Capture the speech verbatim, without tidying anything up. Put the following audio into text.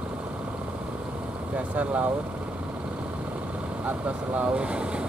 Dasar laut, atas laut.